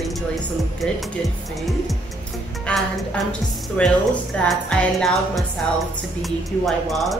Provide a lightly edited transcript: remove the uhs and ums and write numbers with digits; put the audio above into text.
Enjoy some good, good food. And I'm just thrilled that I allowed myself to be who I was.